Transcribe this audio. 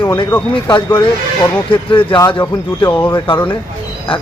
অনেক রকমই কাজ করে কর্মক্ষেত্রে, যা যখন জুটে অভাবের কারণে।